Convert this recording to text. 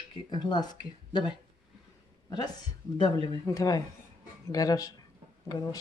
Глазки. Давай. Раз, вдавливай. Давай, горошек.